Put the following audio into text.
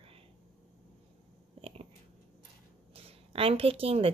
There. I'm picking the